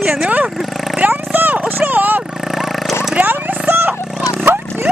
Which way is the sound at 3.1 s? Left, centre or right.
Right.